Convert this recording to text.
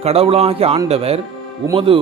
கடவுளாகிய ஆண்டவர் உமது